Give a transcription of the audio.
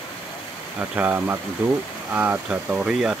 Ada matnduk, ada tori, ada.